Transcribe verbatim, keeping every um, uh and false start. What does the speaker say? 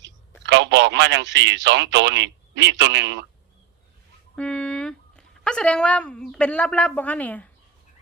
เขาบอกมาอย่างสี่สองตัวนี่มีตัวหนึ่ง อืมเอาแสดงว่าเป็นลับๆบ่คะเนี่ย